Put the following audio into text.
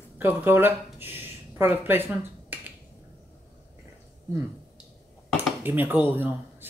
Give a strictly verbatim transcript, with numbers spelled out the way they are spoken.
Coca-Cola, shh, product placement. Mm. Give me a call, you know.